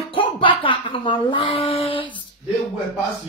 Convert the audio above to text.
Come back and analyze. They were pass.